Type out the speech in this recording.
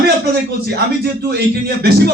আমি আপনাদের বলছি, আমি যেহেতু এইটা নিয়ে বেশি।